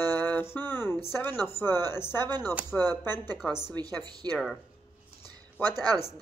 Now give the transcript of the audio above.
Seven of Pentacles we have here. What else?